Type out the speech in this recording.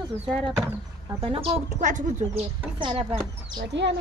Kuzosara pano. Hapana kwati kudzokera. Kusara pano. But iye.